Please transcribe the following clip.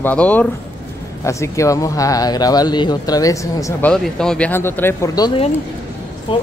Salvador. Así que vamos a grabarles otra vez en El Salvador y estamos viajando otra vez ¿por dónde, Yani? Por